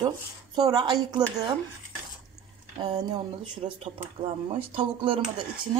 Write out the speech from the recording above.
Sonra ayıkladığım ne onun adı? Şurası topaklanmış. Tavuklarımı da içine.